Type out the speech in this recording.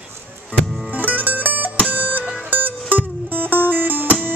(no speech)